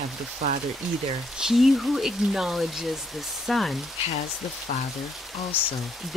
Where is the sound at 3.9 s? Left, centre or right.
Left.